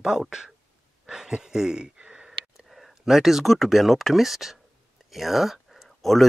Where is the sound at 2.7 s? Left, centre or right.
Centre.